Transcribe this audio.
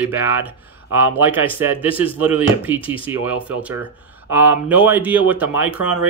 Bad. Like I said, this is literally a PTC oil filter. No idea what the micron